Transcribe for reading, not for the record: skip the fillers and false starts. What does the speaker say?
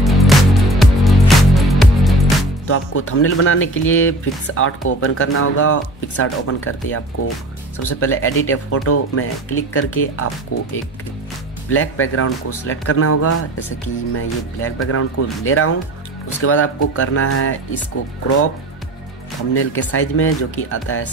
तो आपको थंबनेल बनाने के लिए पिक्सआर्ट को ओपन करना होगा। पिक्सआर्ट ओपन करते ही आपको सबसे पहले एडिट ए फोटो में क्लिक करके आपको एक ब्लैक बैकग्राउंड को सिलेक्ट करना होगा। जैसे कि मैं ये ब्लैक बैकग्राउंड को ले रहा हूँ। उसके बाद आपको करना है इसको क्रॉप थंबनेल के साइज में, जो कि आता है।